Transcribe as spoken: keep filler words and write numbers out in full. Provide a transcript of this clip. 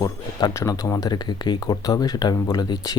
করবে। তার জন্য তোমাদেরকে কী করতে হবে সেটা আমি বলে দিচ্ছি।